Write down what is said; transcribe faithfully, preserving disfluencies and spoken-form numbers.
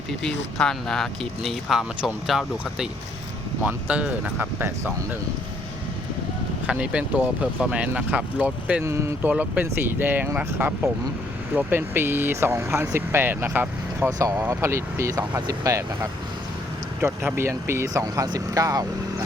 พี่ๆทุกท่านนะฮะคลิปนี้พามาชมเจ้า Ducati Monster นะครับ แปดสองหนึ่ง คันนี้เป็นตัว Performance นะครับ รถเป็นตัวรถเป็นสีแดงนะครับผม รถเป็นปี สองพันสิบแปด นะครับ คศผลิตปี สองพันสิบแปด นะครับ จดทะเบียนปี สองพันสิบเก้า